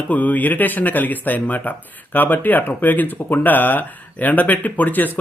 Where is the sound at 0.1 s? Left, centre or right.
Left.